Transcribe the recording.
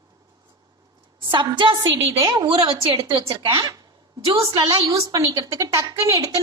Sabja seed இது ஊற வச்சு எடுத்து வச்சிருக்கேன். ஜூஸ்லலாம் யூஸ் பண்ணிக்கிறதுக்கு டக்குன்னு எடுத்து.